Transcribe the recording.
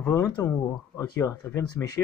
Levantam o... Aqui, ó, tá vendo se mexeu?